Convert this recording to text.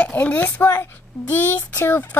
And this one, these two.